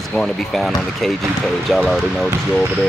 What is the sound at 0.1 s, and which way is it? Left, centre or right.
Speech, centre.